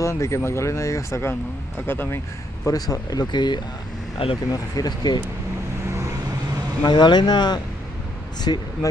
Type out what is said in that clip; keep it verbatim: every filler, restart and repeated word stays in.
De que Magdalena llega hasta acá, ¿no? Acá también. Por eso, lo que, a lo que me refiero es que Magdalena, sí,